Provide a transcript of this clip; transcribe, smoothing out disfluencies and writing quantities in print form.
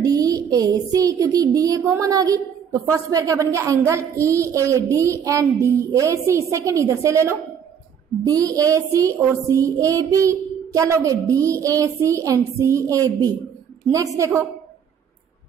DAC, क्योंकि DA common आ गई, तो फर्स्ट पेयर क्या बन गया, angle EAD and DAC। Second इधर से ले लो, DAC और CAB, क्या लोगे, DAC and CAB। Next देखो।